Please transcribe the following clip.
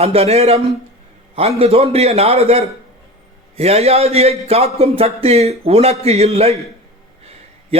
அந்த நேரம் அங்கு தோன்றிய நாரதர், யயாதியை காக்கும் சக்தி உனக்கு இல்லை.